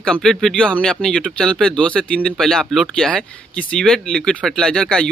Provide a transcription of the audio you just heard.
complete video हमने अपने YouTube channel पे 2 से 3 दिन पहले अपलोड किया है कि seaweed liquid fertiliser का